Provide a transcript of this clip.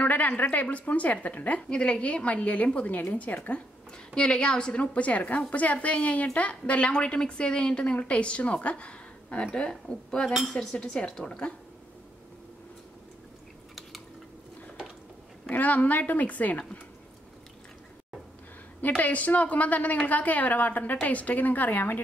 ഇവിടെ 2.5 table spoon ചേർത്തിട്ടുണ്ട്. ഇതിലേക്ക് മല്ലിയിലയും പുതിനയിലയും ചേർക്കുക. ഇതിലേക്ക് ആവശ്യത്തിന് ഉപ്പ് ചേർക്കുക. ഉപ്പ് ചേർത്ത് കഴിഞ്ഞ് കഴിഞ്ഞിട്ട് ഇതെല്ലാം കൂടിയിട്ട് മിക്സ് ചെയ്ത് കഴിഞ്ഞിട്ട് നിങ്ങൾ ടേസ്റ്റ് നോക്കുക. എന്നിട്ട് ഉപ്പ് അതനുസരിച്ചിട്ട് ചേർത്ത് കൊടുക്കുക. ഇങ്ങനെ നന്നായിട്ട് മിക്സ് ചെയ്യണം. ഇനി ടേസ്റ്റ് നോക്കുമ്പോൾ തന്നെ നിങ്ങൾക്ക് ആ കേവര വാട്ടറിന്റെ ടേസ്റ്റൊക്കെ നിങ്ങൾക്ക് അറിയാൻ വേണ്ടി.